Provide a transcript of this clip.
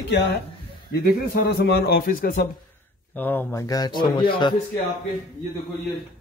क्या है ये देख रहे हैं, सारा सामान ऑफिस का सब। Oh my God, so much ये ऑफिस के आपके, ये देखो ये।